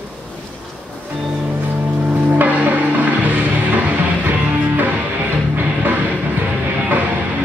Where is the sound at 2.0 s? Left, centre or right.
Right.